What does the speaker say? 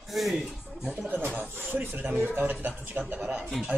もともとなんか処理するために使われてた土地があったから、